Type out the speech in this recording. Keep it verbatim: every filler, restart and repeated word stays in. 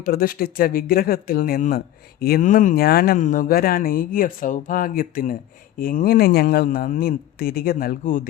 പ്രതിഷ്ഠിച്ച വിഗ്രഹത്തിൽ നിന്ന് എന്നും ജ്ഞാനം നുകരാനേകിയ സൗഭാഗ്യത്തിന് എങ്ങനെ ഞങ്ങൾ നന്ദി തിരികെ നൽകൂ?